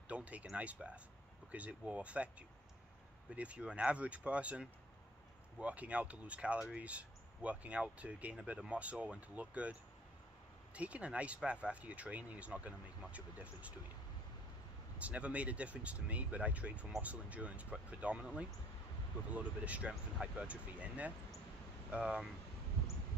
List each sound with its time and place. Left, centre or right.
0.1 s speech: centre
15.0 s speech: centre